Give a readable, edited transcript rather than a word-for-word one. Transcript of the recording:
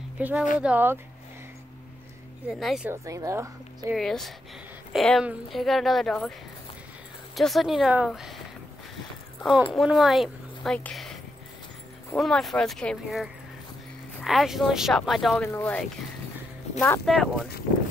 Here's my little dog. He's a nice little thing though. Serious. And I got another dog. Just letting you know, one of my friends came here. I accidentally shot my dog in the leg. Not that one.